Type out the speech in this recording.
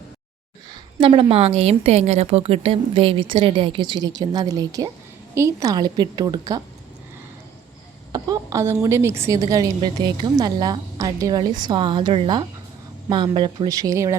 നമ്മുടെ മാങ്ങയും തേങ്ങരപ്പൊക്കെ ഇട്ട് വേവിച്ച് റെഡിയാക്കി വെച്ചിരിക്കുന്ന അതിലേക്ക് ഈ താളിപ്പിട്ട് കൊടുക്കുക. അപ്പോൾ അതും കൂടി മിക്സ് ചെയ്ത് കഴിയുമ്പോഴത്തേക്കും നല്ല അടിപൊളി സ്വാദുള്ള മാമ്പഴ പുളിശ്ശേരി ഇവിടെ.